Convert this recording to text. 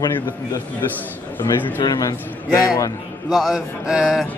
Winning this amazing tournament, day one. A lot of